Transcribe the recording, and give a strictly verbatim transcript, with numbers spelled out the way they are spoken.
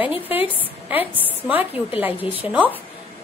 Benefits and smart utilization of.